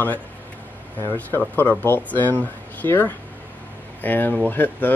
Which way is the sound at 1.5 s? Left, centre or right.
Left.